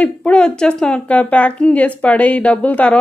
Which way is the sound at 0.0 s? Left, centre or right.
Centre.